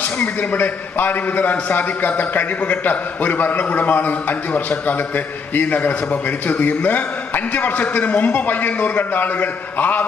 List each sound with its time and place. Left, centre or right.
0.5 s a man's voice: left